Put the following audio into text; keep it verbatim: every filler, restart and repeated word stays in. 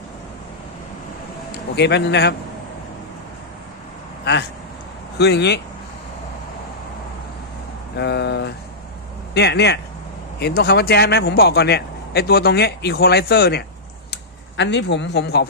โอเคแป๊บนึงนะครับ อ่ะ คืออย่างนี้ เออเนี่ยเนี่ย เห็นตรงคำว่าแจ๊สไหมผมบอกก่อนเนี่ย ไอตัวตรงเนี้ย equalizer เนี่ย อันนี้ผมผมขอ